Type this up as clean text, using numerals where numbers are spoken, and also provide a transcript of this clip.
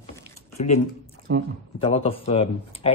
It's really with a lot of